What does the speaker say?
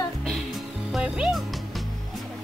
Pues bien.